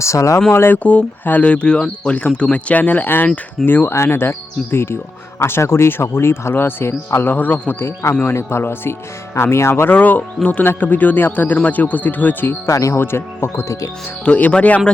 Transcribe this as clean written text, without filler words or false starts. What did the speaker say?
আসসালামু আলাইকুম, hello everyone, welcome to my channel and new another video. আশা করি সকলেই ভালো আছেন। আল্লাহর রহমতে আমি অনেক ভালো আছি। আমি আবারও নতুন একটা ভিডিও নিয়ে আপনাদের মাঝে উপস্থিত হয়েছি প্রাণী হাউজের পক্ষ থেকে। তো এবারে আমরা